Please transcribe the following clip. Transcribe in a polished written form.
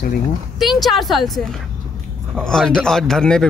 3-4 साल से। आज धरने पे।